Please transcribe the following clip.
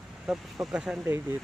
Tapos pagka Sunday dito.